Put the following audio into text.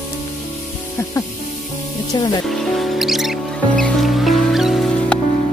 Çi.